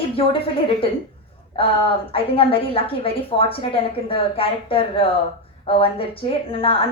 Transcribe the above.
Beautifully written. I think I'm very lucky, very fortunate. எனக்கு இந்த character வந்துருச்சு. நான்.